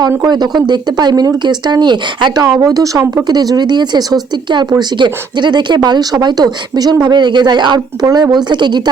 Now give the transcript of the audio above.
On করে তখন দেখতে পাই মিনুর কেসটা নিয়ে একটা অবৈধ সম্পর্কে জুড়ে দিয়েছে স্বস্তিককে আর পড়শিকে, যেটা দেখে বাড়ির সবাই তো ভীষণভাবে রেগে যায়। আর প্রলয় বলতে থাকে, গীতা।